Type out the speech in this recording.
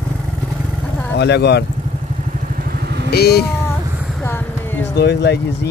Olha agora. E Nossa, meu. Os dois LEDzinhos.